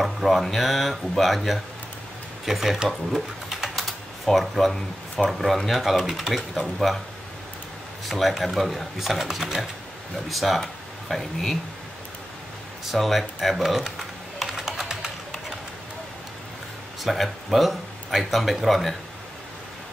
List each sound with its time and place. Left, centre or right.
0.0 s speech: centre
2.9 s typing: centre
5.3 s speech: centre
8.1 s speech: centre
12.9 s speech: centre
14.4 s typing: centre
17.0 s speech: centre